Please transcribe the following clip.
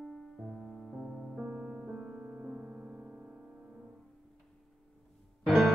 (no speech)